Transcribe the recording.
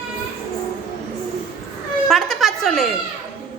படத்தை பார்த்து சொல்லு.